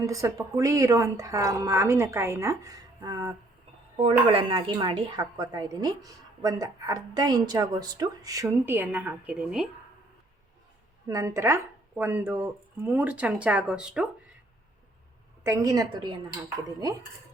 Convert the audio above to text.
ಒಂದು ಸ್ವಲ್ಪ ಹುಳಿ ಇರುವಂತಹ ಮಾವಿನಕಾಯಿನ ಹೋಳುಗಳನ್ನಾಗಿ ಮಾಡಿ ಹಾಕ್ಕೋತಾ ಇದ್ದೀನಿ. ಒಂದು ಅರ್ಧ ಇಂಚಾಗುವಷ್ಟು ಶುಂಠಿಯನ್ನು ಹಾಕಿದ್ದೀನಿ. ನಂತರ ಒಂದು 3 ಚಮಚ ಆಗೋಷ್ಟು ತೆಂಗಿನ ತುರಿಯನ್ನು ಹಾಕಿದ್ದೀನಿ.